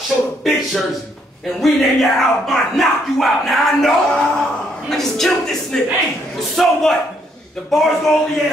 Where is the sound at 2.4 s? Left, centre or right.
Centre.